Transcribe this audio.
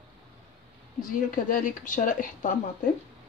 نزينو كذلك بشرائح الطماطم.